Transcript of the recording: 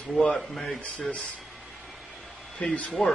What makes this piece work.